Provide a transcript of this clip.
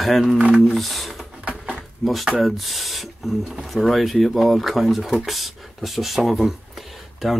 Hens, mustads, and variety of all kinds of hooks. That's just some of them. Down.